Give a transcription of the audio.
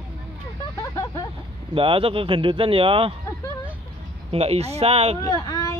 Mbak Oto kegendutan ya. Nggak isa. Ayo.